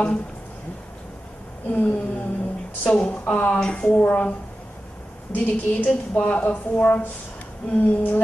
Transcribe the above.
So for dedicated for.